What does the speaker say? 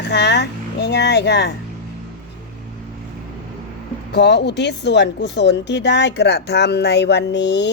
คะ ง่ายๆค่ะ ขออุทิศส่วนกุศลที่ได้กระทำในวันนี้